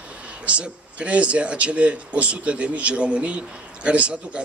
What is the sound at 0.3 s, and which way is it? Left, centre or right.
Speech, right.